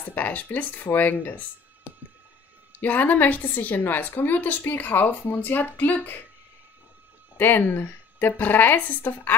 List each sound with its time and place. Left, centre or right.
0.0 s a woman's voice: left
7.3 s a woman's voice: left